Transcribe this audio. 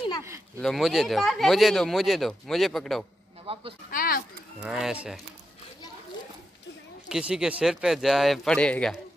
लो मुझे दो, मुझे दो, मुझे दो, मुझे पकड़ो। हाँ ऐसे किसी के सिर पे जाए पड़ेगा।